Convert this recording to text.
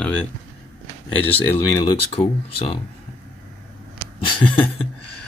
Of it. I mean, it looks cool, so.